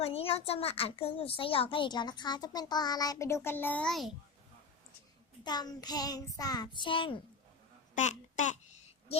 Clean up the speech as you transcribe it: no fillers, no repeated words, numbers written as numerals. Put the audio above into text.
วันนี้เราจะมาอ่านคืนสุดสยองกันอีกแล้วนะคะ จะเป็นตอนอะไรไปดูกันเลย กำแพงสาปแช่ง แปะแปะ